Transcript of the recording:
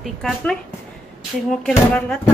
Y carne. Tengo que lavar la